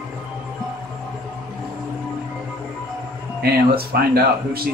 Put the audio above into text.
And let's find out who she